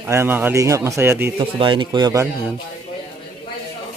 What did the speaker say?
Ayan mga kalingap, masaya dito sa bahay ni Kuya Bal. Ayan.